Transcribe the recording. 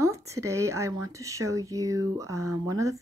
Today I want to show you one of the